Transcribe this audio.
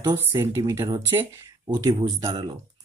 Centimetre হচ্ছে অতিভুজ দাঁড়ালো।